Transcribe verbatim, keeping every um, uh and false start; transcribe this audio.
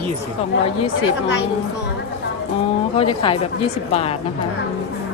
สองร้อยยี่สิบ กำไรหนึ่งซอง อ๋อเขาจะขายแบบ ยี่สิบ บาทนะคะอืม